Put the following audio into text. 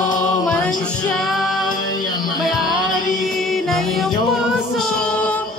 Man siya may-ari ng iyong puso.